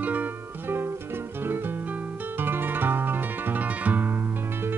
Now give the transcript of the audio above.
(no speech)